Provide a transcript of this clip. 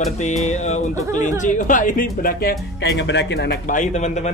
Seperti untuk kelinci. Wah, ini bedaknya kayak ngebedakin anak bayi, teman-teman.